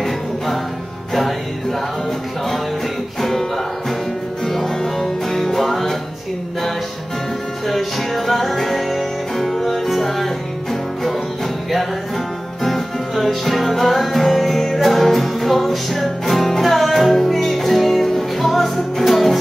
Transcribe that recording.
มาใจเราคอยรีบเข้ามา ลองเอามือวางที่หน้าฉันเธอเชื่อไหม หัวใจ ตรงกัน เธอเชื่อไหม รักของฉันนั้นมีจริงขอสักคน